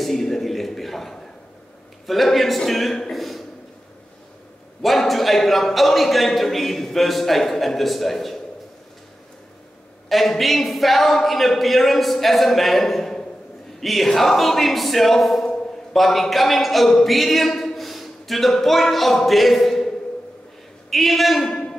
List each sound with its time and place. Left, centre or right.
0.0 s a sound: centre
2.0 s speech: centre
4.8 s speech: centre
10.0 s speech: centre
20.9 s a man's voice: centre